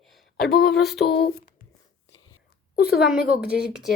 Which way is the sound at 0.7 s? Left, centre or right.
Centre.